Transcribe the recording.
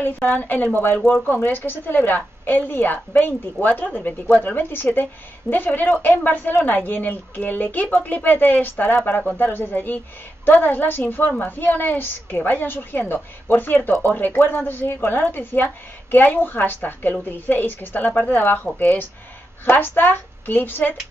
Realizarán en el Mobile World Congress, que se celebra el día 24, del 24 al 27 de febrero en Barcelona, y en el que el equipo Clipete estará para contaros desde allí todas las informaciones que vayan surgiendo. Por cierto, os recuerdo antes de seguir con la noticia que hay un hashtag que lo utilicéis, que está en la parte de abajo, que es hashtag Clipset.